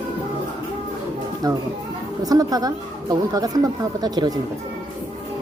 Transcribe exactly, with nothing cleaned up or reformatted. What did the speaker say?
나오고. 그럼 삼 번 파가, 그러니까 오 번 파가 삼 번 파보다 길어지는 거지.